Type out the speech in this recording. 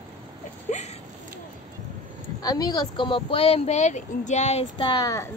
Amigos, como pueden ver, ya está.